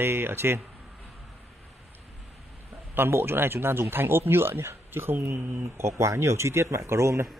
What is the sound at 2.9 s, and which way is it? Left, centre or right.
A man's voice, right.